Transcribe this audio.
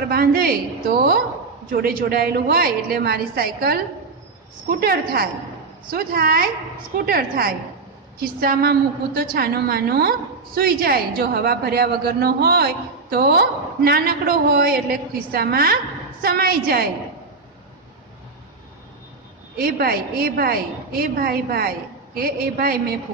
બાંધે તો જોડે જોડાયેલું હોય એટલે મારી સાયકલ સ્કૂટર થાય. શું થાય? સ્કૂટર થાય. ખિસ્સામાં મૂકું તો છાનો માનો સૂઈ જાય. જો હવા ભર્યા વગરનો હોય તો નાનકડો હોય એટલે ખિસ્સામાં સમાઈ જાય. એ ભાઈ, એ ભાઈ, એ ભાઈ, ભાઈ કે એ ભાઈ મેં.